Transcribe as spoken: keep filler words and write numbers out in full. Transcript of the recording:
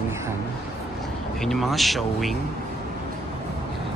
Ayan yung mga showing.